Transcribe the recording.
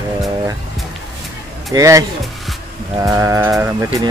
Okay guys, sampai sini.